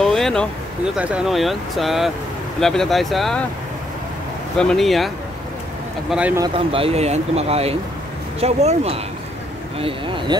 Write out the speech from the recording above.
So ayan o, dito tayo sa ano ngayon, sa malapit na tayo sa Rahmaniya. At maraming mga tambay, ayan, kumakain. Shawarma! Ayan.